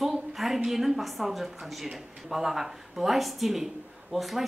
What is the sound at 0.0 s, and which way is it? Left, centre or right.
A woman's voice, centre.